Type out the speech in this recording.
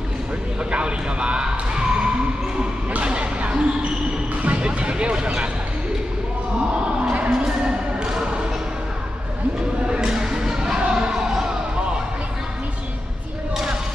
佢教練㗎嘛？佢睇型㗎。你知唔知幾號場啊？哦。